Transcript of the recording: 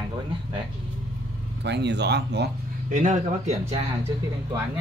Các bác nhé. Đấy, các bác nhìn rõ không, đúng không? Đến nơi các bác kiểm tra hàng trước khi thanh toán nhé.